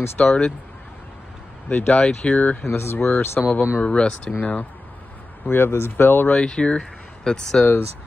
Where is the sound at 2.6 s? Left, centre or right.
Left.